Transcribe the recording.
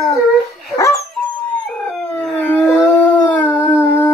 (no speech)